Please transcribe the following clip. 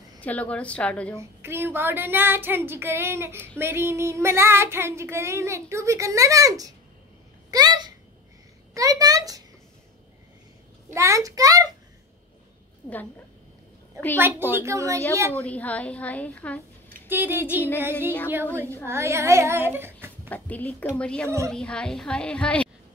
चलो करो, स्टार्ट हो जाओ। क्रीम पाउडर ना छंज करे ने, मेरी नींद मला छंज करे ने। तू भी करना डांस, कर कर डांस, डांस कर। गाना। क्रीम पतली कमरिया मोरी हाय हाय हाय, तेरे जी नजरिया मोरी हाय हाय हाय, पतली कमरिया मोरी हाय हाय हाय।